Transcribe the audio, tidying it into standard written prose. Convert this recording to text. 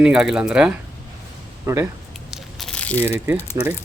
Cleaning ಆಗಿಲ್ಲ ಅಂದರೆ ನೋಡಿ, ಈ ರೀತಿ ನೋಡಿ.